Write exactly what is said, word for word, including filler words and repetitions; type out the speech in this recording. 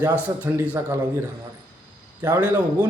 जास्त थंडीचा कालावधी राहणार आहे. त्यावेळेला उगवून.